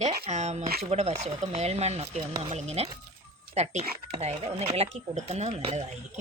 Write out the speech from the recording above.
ചുവട് വശമൊക്കെ മേൽമണ്ണൊക്കെ ഒന്ന് നമ്മളിങ്ങനെ തട്ടി, അതായത് ഒന്ന് ഇളക്കി കൊടുക്കുന്നത് നല്ലതായിരിക്കും.